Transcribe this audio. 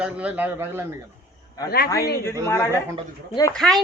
রাখলেন না কেন? রাখিনি। যদি মারা যায়? ফোনটা দিতে। যে খাই।